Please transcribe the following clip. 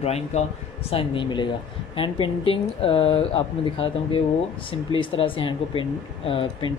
Drawing का sign नहीं मिलेगा। हैंड पेंटिंग आपको मैं दिखाता हूँ कि वो सिंपली इस तरह से हैंड को पेंट।